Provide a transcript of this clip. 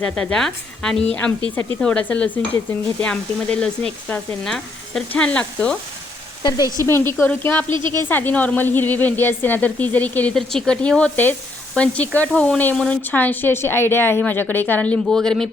ताजा. आणि आमटीसाठी थोडासा लसूण चेचून घेते. आमटीमध्ये लसूण एक्स्ट्रा असेल ना तर छान लागतो. तर देशी भेंडी करू किंवा आपली जी काही साधी नॉर्मल हिरवी भेंडी असते ना, तर ती जरी केली तर चिकट ही होतेच, पण चिकट होऊ नये म्हणून छानशी अशी आयडिया आहे माझ्याकडे. कारण लिंबू वगैरे मी